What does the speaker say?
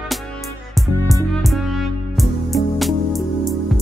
(no speech)